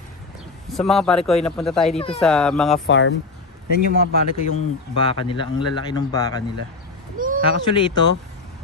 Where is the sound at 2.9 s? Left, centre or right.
Left.